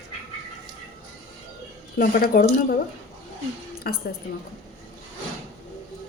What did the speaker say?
লঙ্কাটা গরম না বাবা? আস্তে আস্তে মাখো।